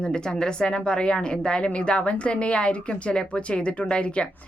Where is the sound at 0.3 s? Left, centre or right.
Centre.